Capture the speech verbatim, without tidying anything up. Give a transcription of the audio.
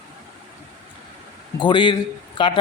ঘড়ির কাঁটা।